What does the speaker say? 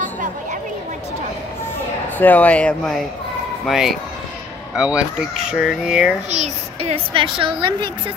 Talk about whatever you want to talk about. So I have my Olympic shirt here. He's in the Special Olympics.